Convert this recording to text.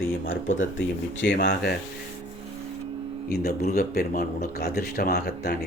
அற்புதத்தையும் நிச்சயமாக இந்த முருகப்பெருமான் உனக்கு அதிர்ஷ்டமாகத்தான்.